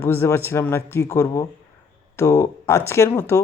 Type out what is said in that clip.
বুঝতে পারছিলাম না কী করব। তো আজকের মতো।